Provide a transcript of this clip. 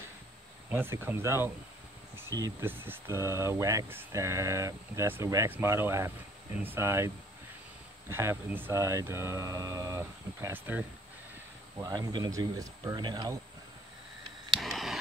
Once it comes out, you see this is the wax that's the wax model I have inside the plaster. What I'm gonna do is burn it out.